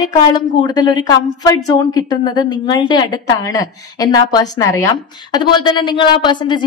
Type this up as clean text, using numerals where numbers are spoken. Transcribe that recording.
ക്കാളും കൂടുതൽ ഒരു comfort zone കിട്ടുന്നത് നിങ്ങളുടെ അടുത്താണ് എന്ന് ആ പേഴ്സൺ അറിയാം. അതുപോലെ തന്നെ നിങ്ങൾ ആ പേഴ്സന്റെ